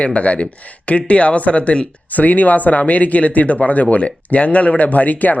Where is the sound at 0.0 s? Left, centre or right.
Left.